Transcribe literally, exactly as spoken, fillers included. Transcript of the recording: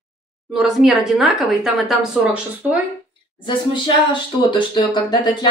Но размер одинаковый, и там, и там сорок шестой. Засмущало что? То, что когда Татьяна